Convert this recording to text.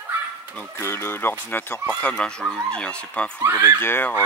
Donc l'ordinateur portable, hein, je vous le dis, hein, c'est pas un foudre de guerre.